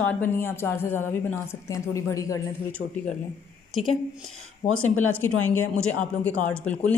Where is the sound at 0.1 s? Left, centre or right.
Centre.